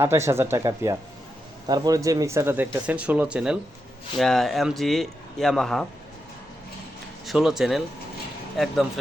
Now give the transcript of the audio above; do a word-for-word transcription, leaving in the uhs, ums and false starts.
আঠাশ হাজার টাকা পেয়ার। তারপরে যে মিক্সারটা দেখতেছেন, ষোলো চ্যানেল এমজি ইয়ামাহা, ষোলো চ্যানেল, একদম।